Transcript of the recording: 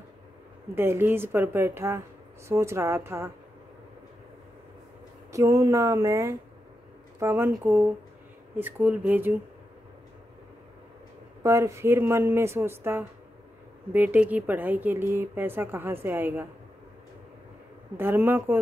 दहलीज पर बैठा सोच रहा था, क्यों ना मैं पवन को स्कूल भेजूं। पर फिर मन में सोचता, बेटे की पढ़ाई के लिए पैसा कहाँ से आएगा। धर्मा को।